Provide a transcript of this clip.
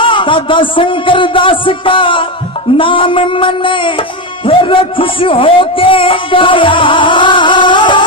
दादा शंकर दास का नाम मने फिर खुश होके गाया।